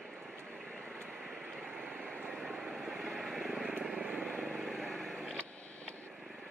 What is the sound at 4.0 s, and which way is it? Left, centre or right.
Vehicle, right.